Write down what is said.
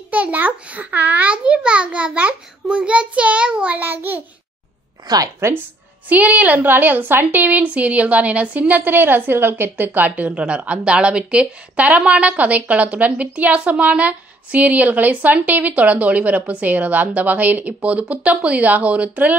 எல்லாம் ஆதி பகவன் முகச்சே உலகு. Hi friends, serial என்றாலே அது சன் டிவியின் சீரியல் தான் என சின்னத்திரை ரசிகர்கள் கெத்து காட்டுகின்றனர். அந்த அளவிற்கு தரமான கதைக்களத்துடன் வித்தியாசமான சீரியல்களை சன் டிவி தொடர்ந்து ஒளிபரப்பு செய்கிறது. அந்த வகையில் இப்போது புத்தம் புதிதாக ஒரு த்ரில்.